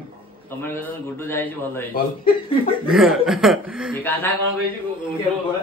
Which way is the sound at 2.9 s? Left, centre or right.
Centre.